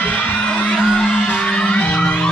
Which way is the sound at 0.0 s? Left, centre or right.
Left.